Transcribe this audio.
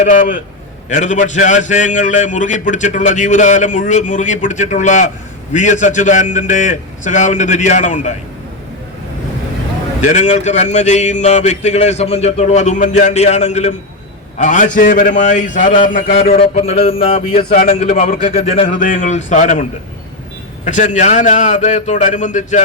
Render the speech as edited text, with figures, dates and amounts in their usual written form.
നേതാവ്, ഇടതുപക്ഷ ആശയങ്ങളെ മുറുകി പിടിച്ചിട്ടുള്ള, ജീവിതകാലം മുഴുവൻ മുറുകി പിടിച്ചിട്ടുള്ള VS അച്യുതാനന്ദന്റെ സഖാവിന്റെ നിര്യാണമുണ്ടായി. ജനങ്ങൾക്ക് നന്മ ചെയ്യുന്ന വ്യക്തികളെ സംബന്ധിച്ചിടത്തോളം അത് ഉമ്മൻചാണ്ടിയാണെങ്കിലും ആശയപരമായി സാധാരണക്കാരോടൊപ്പം നിലനിന്ന VS ആണെങ്കിലും അവർക്കൊക്കെ ജനഹൃദയങ്ങളിൽ സ്ഥാനമുണ്ട്. പക്ഷെ ഞാൻ ആ അദ്ദേഹത്തോടനുബന്ധിച്ച